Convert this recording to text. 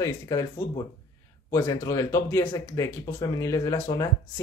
Estadística del fútbol, pues dentro del top 10 de equipos femeniles de la zona,